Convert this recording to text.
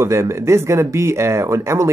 Of them. This is gonna be on emulator.